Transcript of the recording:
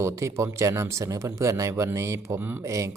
ตรที่ผมจะนำเสนอเพื่อนๆในวันนี้ผมเอง